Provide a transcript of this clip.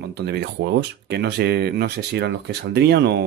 Montón de videojuegos, que no sé si eran los que saldrían o.